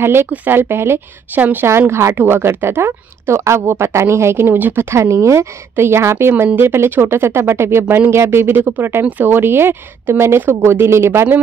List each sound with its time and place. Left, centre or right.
0.0 s speech: right
1.7 s speech: right